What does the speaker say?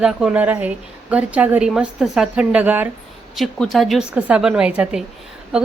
दाखवणार आहे घरच्या घरी मस्तसा थंडगार चिक्कूचा ज्यूस कसा बनवायचा ते.